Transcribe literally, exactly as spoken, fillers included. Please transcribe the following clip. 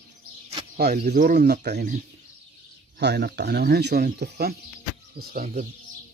هاي البذور اللي منقعينهن، هاي نقعناهن شلون انتفخن، بس خلينا نذب.